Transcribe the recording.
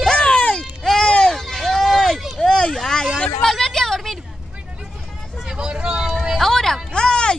¡Ey! ¡Ey! ¡Ey! ¡Ey! ¡Ay, ay! Volvete a dormir. Se borró. Ahora. ¡Ay!